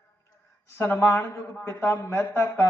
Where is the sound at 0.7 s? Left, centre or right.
Left.